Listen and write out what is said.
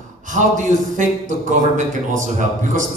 How do you think the government can also help? Because